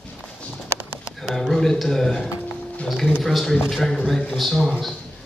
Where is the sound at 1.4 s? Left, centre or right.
Centre.